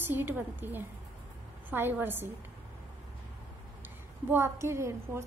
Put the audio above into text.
Seat बनती है, fibre seat, वो आपकी रेनफोर्स।